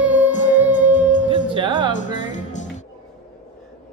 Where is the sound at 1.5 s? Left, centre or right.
Centre.